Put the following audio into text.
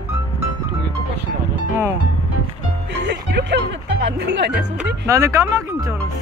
보통 이게 똑같이 나서. 어. 이렇게 하면 딱 앉는 거 아니야, 손에? 나는 까마귀인 줄 알았어.